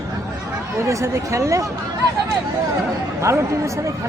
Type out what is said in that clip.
ওদের সাথে খেললে, ভালো টিমের সাথে খেললে।